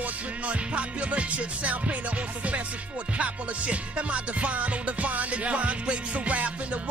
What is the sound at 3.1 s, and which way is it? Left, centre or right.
Music, right.